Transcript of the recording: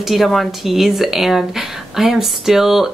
Dita Von Teese, and I am still